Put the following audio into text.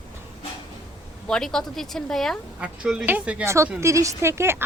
Body কত দিচ্ছেন ভাইয়া? 48 থেকে 36 থেকে।